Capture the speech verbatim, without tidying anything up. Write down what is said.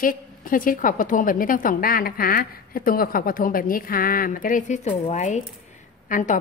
ชิดให้ชิดขอบกระทงแบบนี้ทั้งสองด้านนะคะ ให้ตรงกับขอบกระทงแบบนี้ค่ะ มันจะได้สวยๆอันต่อ